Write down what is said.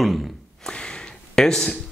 Es